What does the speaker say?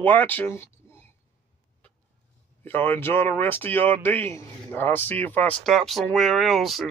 Watching. Y'all enjoy the rest of y'all day. I'll see if I stop somewhere else.